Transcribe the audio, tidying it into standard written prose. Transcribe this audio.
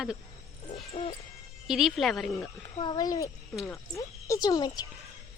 ఇది ఫ్లేవరింగ్. ఇది.